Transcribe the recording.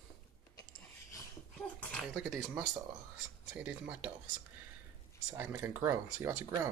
Hey, look at these muscles. See these muscles. So I can make them grow. So you want to grow.